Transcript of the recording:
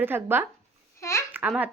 থাকবা। হ্যাঁ। আমার।